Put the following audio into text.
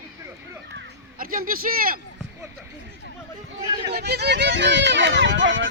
Артем, бежим! Біжи, біжи!